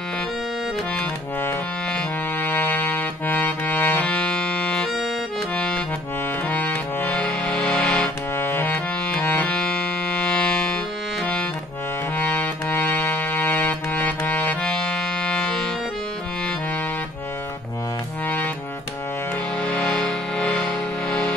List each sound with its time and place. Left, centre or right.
2.4 s accordion: left
4.1 s music: centre
6.5 s music: left
7.2 s accordion: centre
8.4 s music: left
9.2 s music: centre
12.2 s music: left
14.6 s music: centre
19.6 s music: centre